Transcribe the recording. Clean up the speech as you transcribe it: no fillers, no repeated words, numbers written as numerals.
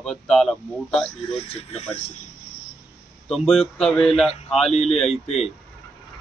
అబద్ధాల మూట ఈరోజు చెప్పిన పరిస్థితి. 91,000 ఖాళీలు అయితే.